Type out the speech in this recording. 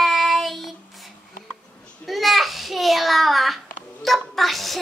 Naši Lala. To paše.